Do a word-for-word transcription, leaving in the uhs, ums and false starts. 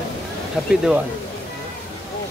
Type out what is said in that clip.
Happy Diwali.